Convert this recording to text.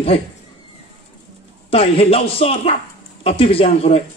The. Tei hei lau sa rap, ap ti pi zaeng khou rui.